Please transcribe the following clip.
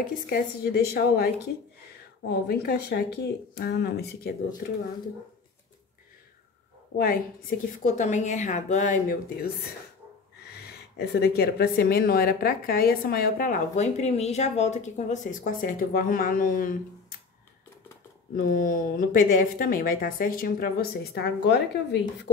Que esquece de deixar o like. Ó, vou encaixar aqui. Ah, não, esse aqui é do outro lado. Uai, esse aqui ficou também errado. Ai, meu Deus. Essa daqui era pra ser menor, era pra cá e essa maior pra lá. Eu vou imprimir e já volto aqui com vocês. Com acerto, eu vou arrumar no PDF também. Vai estar certinho pra vocês, tá? Agora que eu vi, ficou.